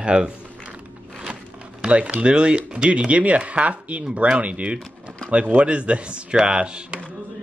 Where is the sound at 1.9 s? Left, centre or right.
Right.